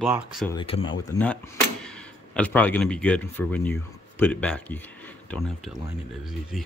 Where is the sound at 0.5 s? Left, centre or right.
Centre.